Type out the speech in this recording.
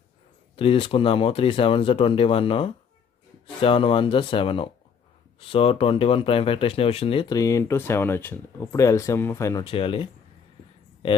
3 తీసుకుందాము. 3 7 జ 21, 7 1 జ 7. So 21 prime factorisation వచ్చింది, 3 ఇంటూ 7 వచ్చింది. ఇప్పుడు LCM find out చేయాలి.